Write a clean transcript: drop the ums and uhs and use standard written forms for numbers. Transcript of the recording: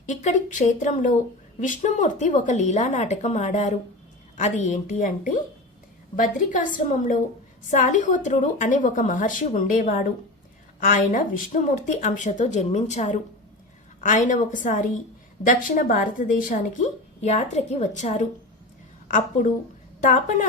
ఇక్కడి క్షేత్రంలో విష్ణుమూర్తి ఒక లీలా నాటకం ఆడారు. అది ఏంటి అంటే, బద్రికాశ్రమంలో శాలిహోత్రుడు అనే ఒక మహర్షి ఉండేవాడు. ఆయన విష్ణుమూర్తి అంశతో జన్మించారు. ఆయన ఒకసారి దక్షిణ భారతదేశానికి యాత్రకి వచ్చారు. అప్పుడు తాపన